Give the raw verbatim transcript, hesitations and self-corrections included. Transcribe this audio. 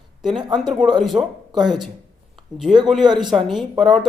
તેને અંતર્ગોળ અરીસો કહે છે. જે ગોલીય અરીસાની પરાવર્તન.